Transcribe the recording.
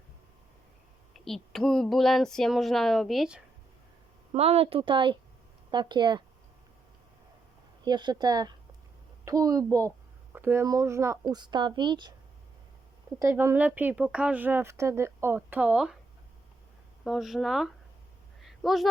I turbulencje można robić. Mamy tutaj takie jeszcze te turbo, które można ustawić. Tutaj wam lepiej pokażę wtedy o to. Można.